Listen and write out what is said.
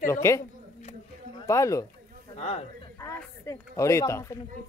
¿Los qué? ¿Palos? Ah, sí. Ahorita.